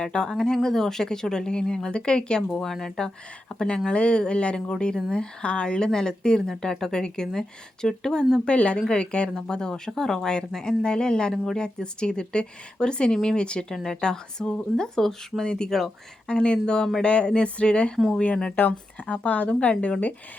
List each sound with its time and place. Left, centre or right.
0.0 s speech: centre
2.5 s speech: centre; by 20.0 s left